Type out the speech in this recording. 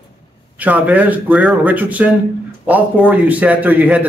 Chavez, Greer, and Richardson, all four of you sat there, you had the